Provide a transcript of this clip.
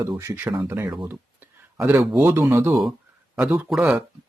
ಅದು ಶಿಕ್ಷಣ ಅಂತಲೇ ಹೇಳ್ಬೋದು. ಆದರೆ ಓದು ಅನ್ನೋದು ಅದು ಕೂಡ.